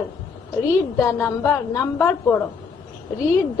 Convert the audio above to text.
Read the number, number পড়ো। Read.